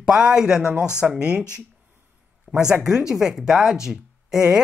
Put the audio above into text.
Paira na nossa mente, mas a grande verdade é